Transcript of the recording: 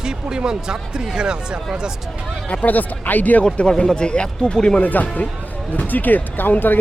কি পরিমাণ যাত্রী এখানে আছে আপনারা জাস্ট আইডিয়া করতে পারবেন না যে এত পরিমাণে যাত্রী। টিকিট কাউন্টারে।